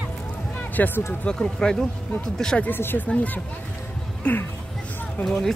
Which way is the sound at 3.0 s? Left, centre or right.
Left.